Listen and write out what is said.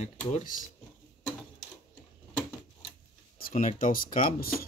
Conectores. Desconectar os cabos.